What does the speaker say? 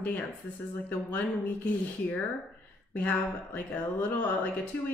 Dance. This is like the 1 week a year. We have like a little, like a 2 week.